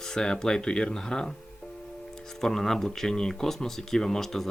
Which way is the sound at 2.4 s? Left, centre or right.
Centre.